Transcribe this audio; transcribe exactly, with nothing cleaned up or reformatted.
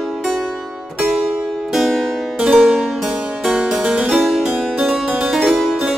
(no speech)